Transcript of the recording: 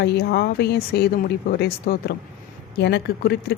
யாவையும் செய்து முடிப்பவரே ஸ்தோத்திரம். எனக்கு குறித்திருக்கிற.